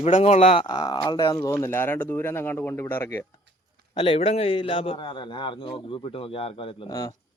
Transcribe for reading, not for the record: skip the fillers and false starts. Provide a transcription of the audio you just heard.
ഇവിടെങ്ങുള്ള ആളുടെ ആണെന്ന് തോന്നുന്നില്ല, ആരാണ്ട് ദൂരെ നിന്നെങ്ങാണ്ട് കൊണ്ട് ഇവിടെ ഇറക്കിയ. അല്ല, ഇവിടെ ഈ ലാബ് ഞാൻ അറിഞ്ഞു, ഗ്രൂപ്പ് ഇട്ട് നോക്കി ആർക്കും അറിയത്തില്ല.